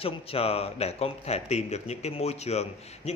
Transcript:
Trông chờ để có thể tìm được những cái môi trường, những.